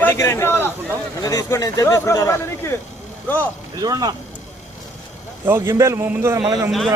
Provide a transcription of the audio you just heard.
వెనక్కి రండి. ఇంకా తీసుకోండి, ఎంతసేపు తీసుకుంటారు? గింబేలు ముందు మళ్ళీ ముందు.